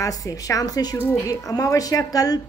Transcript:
आज से शाम से शुरू होगी। अमावस्या कल।